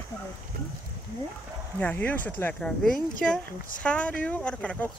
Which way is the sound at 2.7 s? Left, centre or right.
Centre.